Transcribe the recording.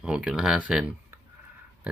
6.5 เซน